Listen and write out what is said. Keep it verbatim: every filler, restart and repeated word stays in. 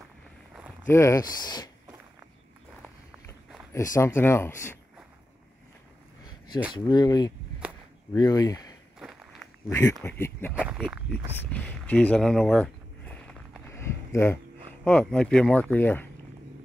This is something else. Just really, really, really nice. Jeez, I don't know where the, oh, it might be a marker there.